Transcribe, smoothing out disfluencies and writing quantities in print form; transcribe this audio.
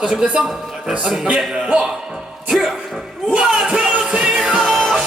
자, 준비됐어? 됐습니다. 예. One, two, 1, 2, 3, 4.